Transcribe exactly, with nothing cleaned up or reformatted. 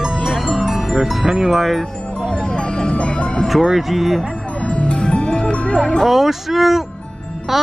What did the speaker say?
There's Pennywise, Georgie. Oh shoot!